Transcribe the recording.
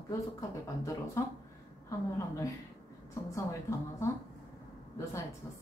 뾰족하게 만들어서 한 올 한 올 정성을 담아서 묘사해 주었습니다.